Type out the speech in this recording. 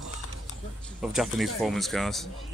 Love Japanese performance cars.